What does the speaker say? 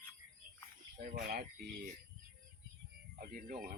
ใช้ว่าหลายปี เอาดินลงให้